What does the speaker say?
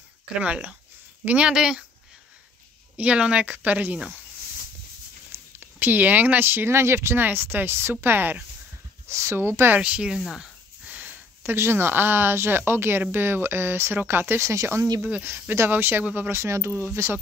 Cremello. Gniady, jelonek, perlino. Piękna, silna dziewczyna jesteś. Super. Super silna. Także no, a że ogier był srokaty, w sensie on niby wydawał się, jakby po prostu miał wysoki